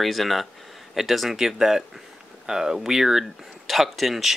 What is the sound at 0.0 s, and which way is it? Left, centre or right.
Speech, centre.